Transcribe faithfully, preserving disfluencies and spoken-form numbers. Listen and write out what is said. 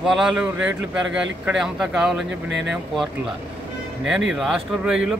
పొలాలు రేట్లు పెరగాలి, ఇక్కడ ఎంత కావాలని చెప్పి నేనేం కోరట్లా. నేను ఈ రాష్ట్ర ప్రజలు.